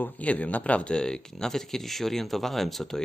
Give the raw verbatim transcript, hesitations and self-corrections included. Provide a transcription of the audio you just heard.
Nie wiem, naprawdę. Nawet kiedyś się orientowałem, co to